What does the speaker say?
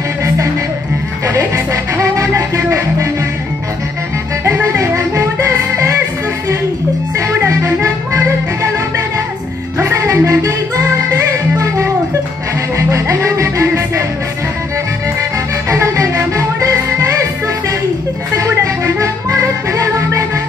Desamor, por eso ahora quiero tomar. El mal de amores, eso sí, se cura con amor, tú ya lo verás. No seré mendigo de tu amor, vivo con la nube en el cielo azul. El mal de amores, eso sí, se cura con amor, tú ya lo verás.